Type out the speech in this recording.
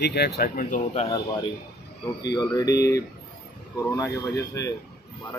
ठीक है, एक्साइटमेंट तो होता है हर बार ही, क्योंकि ऑलरेडी कोरोना की वजह से 12।